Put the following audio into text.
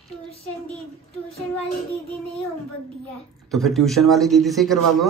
Tuition वाली दीदी ने होमवर्क दिया है। तो फिर ट्यूशन वाली दीदी से ही करवा लो।